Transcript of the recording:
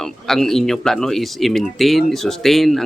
Ang inyo plano is i-maintain, i-sustain ang